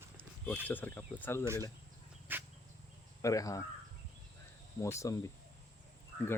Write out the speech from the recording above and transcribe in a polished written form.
रोजच्यासारखं आपलं चालू झालेलं आहे. अरे हां, मोसंबी.